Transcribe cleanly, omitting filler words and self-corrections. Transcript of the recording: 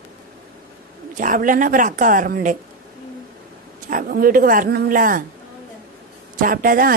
சாப்பிடலன்னா அப்புறம் அக்கா வர முடியாது. உங்கள் வீட்டுக்கு வரணும்ல, சாப்பிட்டா தான்.